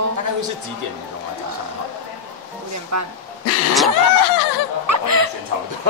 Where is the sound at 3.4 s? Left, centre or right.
Left.